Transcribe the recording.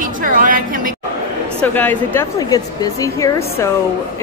So guys, it definitely gets busy here, so